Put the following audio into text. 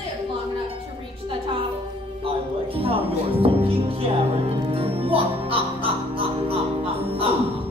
Live long enough to reach the top. I like how you're thinking, Karen. Wah, ah, ah, ah, ah, ah, ah.